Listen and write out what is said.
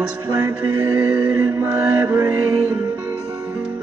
Was planted in my brain.